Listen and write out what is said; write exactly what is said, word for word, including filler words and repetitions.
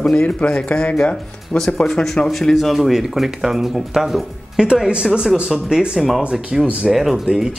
Nele para recarregar, você pode continuar utilizando ele conectado no computador. Então é isso, se você gostou desse mouse aqui, o Zero Date,